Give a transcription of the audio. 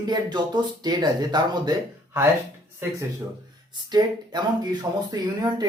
ইন্ডিয়ার যত স্টেট আছে তার মধ্যে highest sex ratio state, এমনকি সমস্ত ইউনিয়ন।